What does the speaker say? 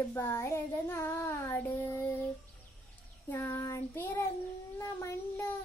ഭാരതനാട്. ഞാൻ പിറന്ന മണ്ണ്.